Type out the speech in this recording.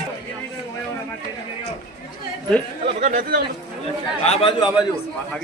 આ બાજુ, આ બાજુ.